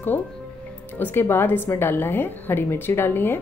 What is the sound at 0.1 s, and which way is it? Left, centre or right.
Speech, left.